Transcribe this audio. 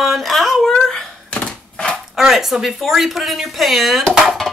1 hour. All right, so before you put it in your pan,